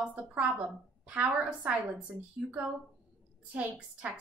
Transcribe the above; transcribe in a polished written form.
The problem, Power of Silence in Hueco Tanks, Texas.